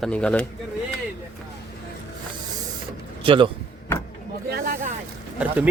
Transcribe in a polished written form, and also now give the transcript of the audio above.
आता निघालोय, चलो. अरे तुम्ही.